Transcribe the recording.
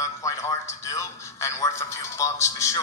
quite hard to do and worth a few bucks for sure.